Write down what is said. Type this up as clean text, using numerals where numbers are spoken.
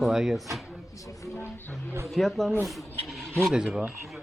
Kolay gelsin. Fiyatlarınız neydi acaba?